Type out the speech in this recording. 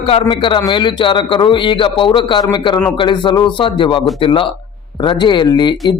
ಕಾರ್ಮಿಕರ ಮೇಲ್ವಿಚಾರಕರು ಈಗ ಪೌರ ಕಾರ್ಮಿಕರನ್ನು ಕಳಿಸಲು ಸಾಧ್ಯವಾಗುತ್ತಿಲ್ಲ, ರಜೆಯಲ್ಲಿ.